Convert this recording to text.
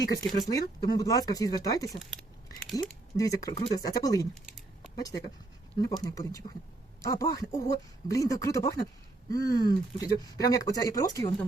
Лікарських рослин, тому, будь ласка, всі звертайтеся. І дивіться, круто, а це полинь. Бачите, яка? Не пахне як полинь, чи пахне? А, пахне! Ого, блін, так круто пахне. Прям як оце і перовський, он там.